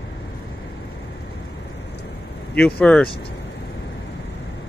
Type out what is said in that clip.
You first.